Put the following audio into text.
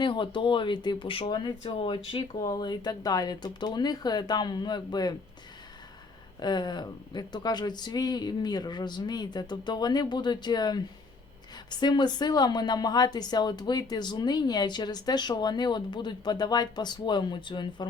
Готові, типу, що вони цього очікували і так далі. Тобто у них там, ну, якби, як то кажуть, свій мир, розумієте? Тобто вони будуть всіми силами намагатися от вийти з уныния через те, що вони от будуть подавати по-своєму цю інформацію.